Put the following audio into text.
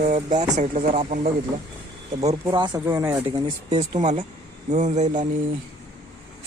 Back साईडला जर आपण बघितलं तर भरपूर असा जो आहे ना या ठिकाणी स्पेस तुम्हाला मिळून जाईल आणि.